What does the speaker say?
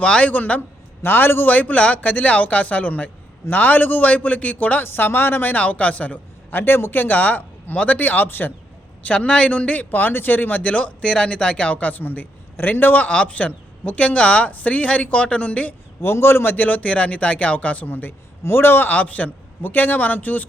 వాయుగుండం నాలుగు వైపులా కదిలే అవకాశాలు ఉన్నాయి. నాలుగు వైపులకి కూడా సమానమైన అవకాశాలు. అంటే ముఖ్యంగా మొదటి ఆప్షన్ చెన్నై నుండి పాండిచేరి మధ్యలో తీరాన్ని తాకే అవకాశం ఉంది. రెండవ ఆప్షన్ ముఖ్యంగా శ్రీహరికోట నుండి ఒంగోలు మధ్యలో తీరాన్ని తాకే అవకాశం ఉంది. మూడవ ఆప్షన్ ముఖ్యంగా మనం